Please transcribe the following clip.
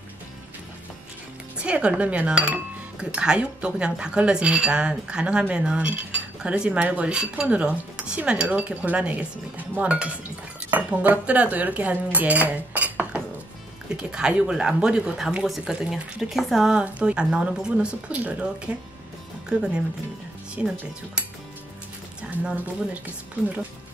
채 걸르면은 그 가육도 그냥 다 걸러지니까 가능하면은 거르지 말고 스푼으로 씨만 이렇게 골라내겠습니다. 모아놓겠습니다. 번거롭더라도 이렇게 하는 게 이렇게 가육을 안 버리고 다 먹을 수 있거든요. 이렇게 해서 또 안 나오는 부분은 스푼으로 이렇게 긁어내면 됩니다. 씨는 빼주고, 자, 안 나오는 부분은 이렇게 스푼으로.